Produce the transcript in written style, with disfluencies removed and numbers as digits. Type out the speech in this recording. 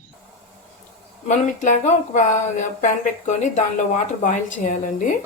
మనం ఇట్లాగా ఒక ప్యాన్ పెట్టుకొని దానిలో వాటర్ బాయిల్ చేయాలండి.